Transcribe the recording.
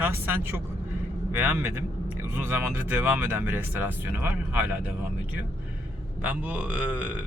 Şahsen çok beğenmedim. Uzun zamandır devam eden bir restorasyonu var. Hala devam ediyor. Ben bu